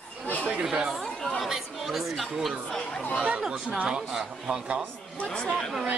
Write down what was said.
I was thinking about Marie's daughter That looks works in nice. Hong Kong. What's that, Marie?